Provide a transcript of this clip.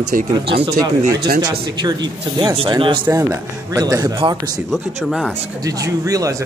I'm taking the attention. I just asked security to leave. Yes, I understand that. But the hypocrisy. Look at your mask. Did you realize?